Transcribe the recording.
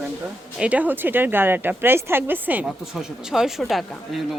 এটা হচ্ছে এটার গাড়াটা, প্রাইস থাকবে সেম মাত্র 600 টাকা। 600 টাকা। এই হলো।